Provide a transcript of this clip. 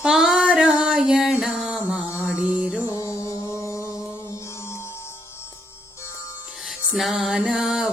ಪಾರಾಯಣ ಮಾಡಿರೋ. ಸ್ನಾನ.